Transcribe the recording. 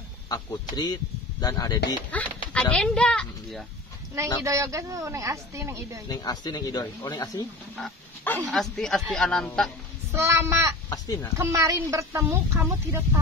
Aku Tri dan Adedi. Adenda. Iya. Neng Idoy oge tuh, Neng Asti, Neng Idoy. Neng Asti, Neng Idoy. Oh, Neng Asti? Asti, Asti Ananta. Selama Astina. Kemarin bertemu kamu tidak.